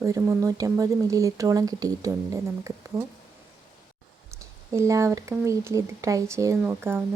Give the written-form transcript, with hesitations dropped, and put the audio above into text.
ഒരു 350 മില്ലി ലിറ്ററോളം കിട്ടിയിട്ടുണ്ട് നമുക്കിപ്പോൾ. എല്ലാവർക്കും വീട്ടിലിത് ട്രൈ ചെയ്ത് നോക്കാവുന്ന.